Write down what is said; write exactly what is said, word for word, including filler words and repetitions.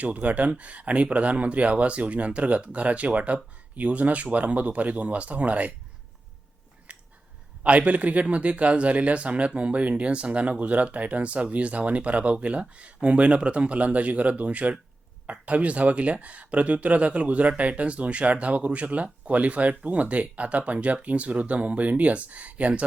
उद्घाटन आणि प्रधानमंत्री आवास योजनेअंतर्गत घराचे वाटप योजना शुभारंभ दुपारी दोन वाजता होणार आहे. I P L क्रिकेटमध्ये काल झालेल्या सामन्यात मुंबई इंडियन्स संघानं गुजरात टायटन्सचा वीस धावांनी पराभव केला. मुंबईनं प्रथम फलंदाजी करत दोनशे अठ्ठावीस धावा केल्या. प्रत्युत्तरादाखल गुजरात टायटन्स दोनशे आठ धावा करू शकला. क्वालिफायर टूमध्ये आता पंजाब किंग्स विरुद्ध मुंबई इंडियन्स यांचा.